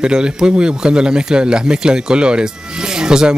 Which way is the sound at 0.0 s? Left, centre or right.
Centre.